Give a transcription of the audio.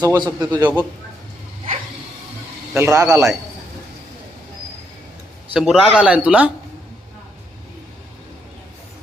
सवय शकते तुझ्या बघ, त्याला राग आलाय. शंभू, राग आलाय ना तुला?